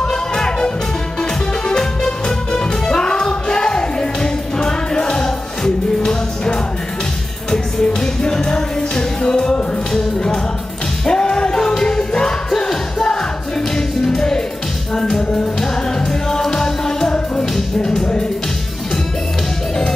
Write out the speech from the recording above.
Oh, baby, make my love. Give me what you got. Fix me with your love and shut the door and turn the lock. Hey, go get the doctor, doctor, get too late. Another night I feel alright, my love for you can't wait.